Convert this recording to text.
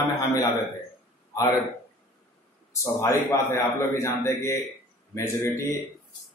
में हाँ मिलाते थे। और स्वाभाविक बात है, आप लोग भी जानते हैं कि मेजोरिटी।